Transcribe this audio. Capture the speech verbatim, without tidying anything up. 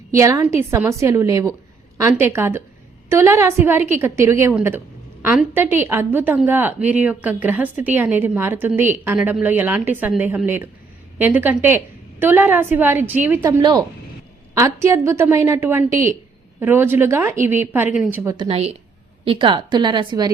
ఎలాంటి సమస్యలు లేవు. అంతేకాదు, తులారాశి వారికి ఇక తిరుగే ఉండదు. అంతటి అద్భుతంగా వీరి యొక్క గ్రహస్థితి అనేది మారుతుంది అనడంలో ఎలాంటి సందేహం లేదు. ఎందుకంటే తులారాశి వారి జీవితంలో అత్యద్భుతమైనటువంటి రోజులుగా ఇవి పరిగణించబోతున్నాయి. ఇక తులారాశి వారి.